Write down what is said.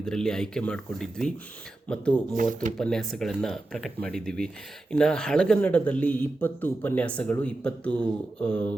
ಇದರಲ್ಲಿ ಆಯ್ಕೆ ಮಾಡಿಕೊಂಡಿದ್ವಿ ಮತ್ತು 30 ಉಪನ್ಯಾಸಗಳನ್ನು ಪ್ರಕಟ ಮಾಡಿದ್ದೀವಿ. ಇನ್ನು ಹಳಗನ್ನಡದಲ್ಲಿ 20 ಉಪನ್ಯಾಸಗಳು, 20.